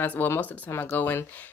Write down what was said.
Well, most of the time I go in.